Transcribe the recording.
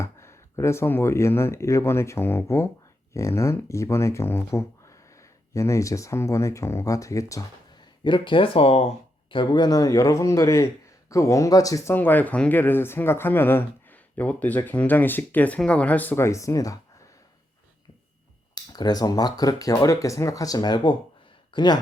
그래서 뭐 얘는 1번의 경우고 얘는 2번의 경우고 얘는 이제 3번의 경우가 되겠죠. 이렇게 해서 결국에는 여러분들이 그 원과 직선과의 관계를 생각하면은 이것도 이제 굉장히 쉽게 생각을 할 수가 있습니다. 그래서 막 그렇게 어렵게 생각하지 말고 그냥.